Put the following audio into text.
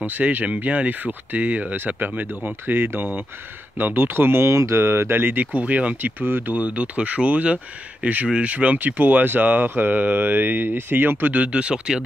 J'aime bien aller fureter, ça permet de rentrer dans d'autres mondes, d'aller découvrir un petit peu d'autres choses. Et je vais un petit peu au hasard, essayer un peu de sortir.